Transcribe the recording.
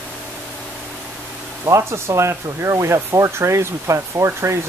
Lots of cilantro here. We have 4 trays. We plant 4 trays